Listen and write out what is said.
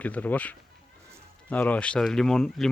Yıldır var. Nar ağaçları, limon.